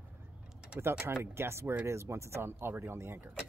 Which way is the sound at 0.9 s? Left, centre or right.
Centre.